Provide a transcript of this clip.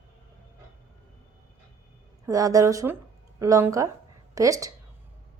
আদা রসুন লঙ্কা পেস্ট।